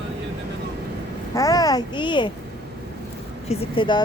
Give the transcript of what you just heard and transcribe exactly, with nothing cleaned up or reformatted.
Yerine ben aldım. Ha, iyi. Fizik tedavi.